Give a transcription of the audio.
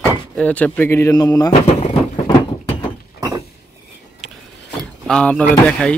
এটা হচ্ছে প্যাকেটের নমুনা, আপনাদের দেখাই।